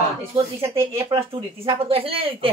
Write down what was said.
इसको लिख सकते हैं a plus 2d, तीसरा पद को ऐसे नहीं लिखते।